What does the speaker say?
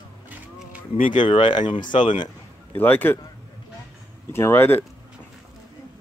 Me give it, right? I am selling it. You like it? You can ride it?